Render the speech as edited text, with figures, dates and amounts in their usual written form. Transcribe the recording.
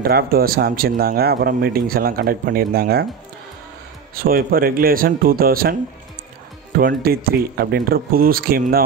Draft version அனுப்பிச்சிருந்தாங்க. அப்புறம் meetings எல்லாம் conduct பண்ணியிருந்தாங்க. ஸோ இப்போ ரெகுலேஷன் 2023 அப்படின்ற புது ஸ்கீம் தான்.